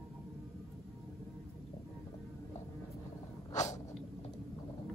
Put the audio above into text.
(no speech)